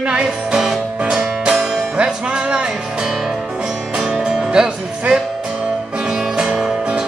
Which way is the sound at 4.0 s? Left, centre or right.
Centre.